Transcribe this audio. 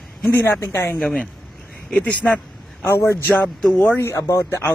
Hindi natin kayang gawin. It is not our job to worry about the